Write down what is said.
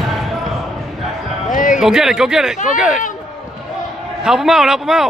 Go get it, go get it, go get it. Help him out, help him out.